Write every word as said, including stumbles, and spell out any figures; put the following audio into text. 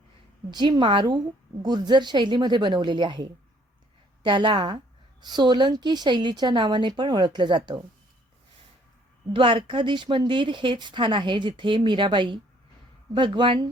जी मारू गुर्जर शैलीमध्ये बनवलेली आहे. त्याला सोलंकी शैलीच्या नावाने पण ओळखलं जातं. द्वारकाधीश मंदिर हेच स्थान आहे जिथे मीराबाई भगवान.